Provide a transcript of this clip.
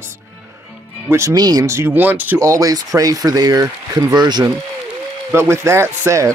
Which means you want to always pray for their conversion. But with that said,